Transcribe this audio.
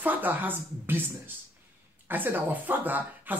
Father has business. I said our Father has.